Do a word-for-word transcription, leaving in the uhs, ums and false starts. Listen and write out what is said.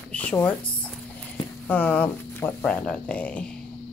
Shorts. Um, what brand are they?